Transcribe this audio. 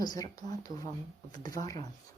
Зарплату вам в два раза.